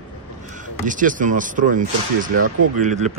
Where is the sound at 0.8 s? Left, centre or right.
Right.